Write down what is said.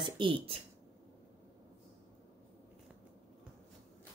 Eat.